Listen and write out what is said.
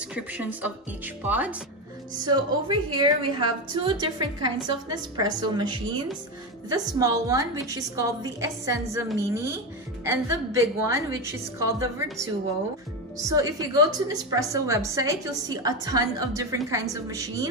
Descriptions of each pod. So over here we have two different kinds of Nespresso machines. The small one, which is called the Essenza Mini, and the big one, which is called the Vertuo. So if you go to Nespresso website, you'll see a ton of different kinds of machines.